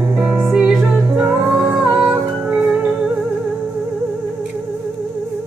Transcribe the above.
Si je t'aime.